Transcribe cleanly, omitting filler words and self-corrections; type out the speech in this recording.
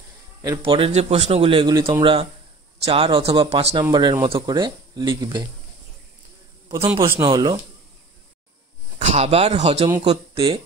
এর পরের যে প্রশ্নগুলি, এগুলি তোমরা 4 অথবা 5 নম্বরের মতো করে লিখবে। প্রথম প্রশ্ন হলো, খাবার হজম করতে